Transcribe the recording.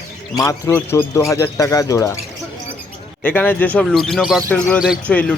মাত্র 14,000 টাকা জোড়া। এখানে যেসব লুটিনো ককটেলগুলো দেখছো, এই।